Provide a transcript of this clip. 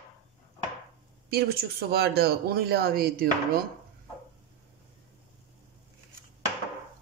1,5 su bardağı un ilave ediyorum.